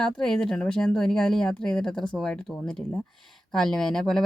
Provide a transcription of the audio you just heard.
യാത്ര ചെയ്തിട്ടുണ്ട്. പക്ഷേ എന്തോ എനിക്കതിൽ യാത്ര ചെയ്തിട്ട് അത്ര സുഖമായിട്ട് തോന്നിയിട്ടില്ല. കാലിന് വേദന പോലെ.